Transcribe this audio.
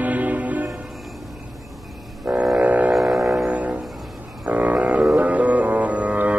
(no speech)